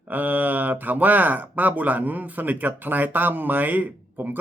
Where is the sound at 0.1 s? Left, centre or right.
Right.